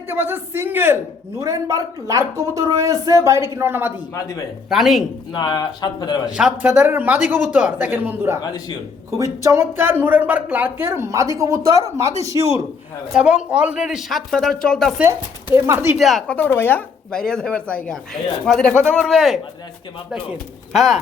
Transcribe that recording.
দেখতে পাচ্ছেন single Nuremberg Lark কবুতর রয়েছে। বাইরে কি নর না মাদি? মাদি ভাই। রানিং? না, 7 ফেদার ভাই। 7 ফেদারের মাদি কবুতর। দেখেন বন্ধুরা, মাদি শিওর। খুবই চমৎকার নুরেনবার্গ লার্কের মাদি কবুতর, মাদি শিওর। হ্যাঁ ভাই। এবং অলরেডি 7 ফেদার চলতেছে। এই মাদিটা কত পড়বে ভাইয়া? বাইরে যাবার জায়গা। ভাইয়া। মাদিটা কত পড়বে? মাদি আজকে মাত্র দেখেন, হ্যাঁ।